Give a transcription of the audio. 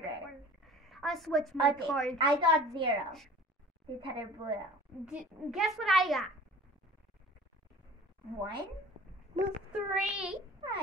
I switched my card. I got 0. The color blue. Guess what I got? 1? 3.